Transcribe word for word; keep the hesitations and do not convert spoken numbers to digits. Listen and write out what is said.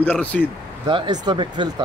مدرسين. The Islamic filter.